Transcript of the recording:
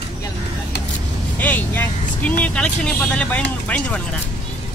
ஏய், என் ஸ்கின்னையும் கலெக்ஷனையும் பார்த்தாலே பயந்துருவானுங்கடா.